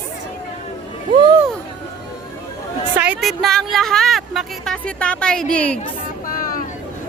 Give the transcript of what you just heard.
Woo! Excited na ang lahat makita si Tatay Diggs.